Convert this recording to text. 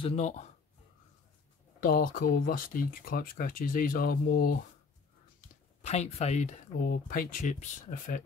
These are not dark or rusty type scratches, these are more paint fade or paint chips effect.